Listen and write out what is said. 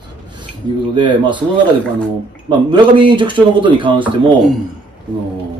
ということで、まあ、その中で、まあ、村上塾長のことに関しても、